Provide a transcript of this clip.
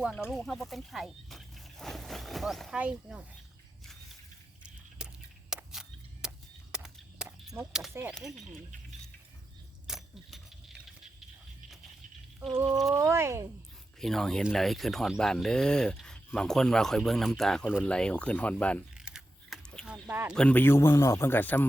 วงเนาะลูกเฮาบ่เป็นไข้ ปลอดภัยพี่น้อง มกกะแซ่บเด้อพี่น้อง โอ้ย พี่น้องเห็นแล้วให้ขึ้นฮอดบ้านเด้อ บางคนว่าข่อยเบิ่งน้ำตาเขาหล่นไหลเขาขึ้นฮอดบ้าน ไปทอดบ้าน เพิ่นไปอยู่เมืองนอกเพิ่นก็สำ